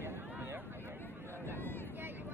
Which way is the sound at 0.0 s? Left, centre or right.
Right.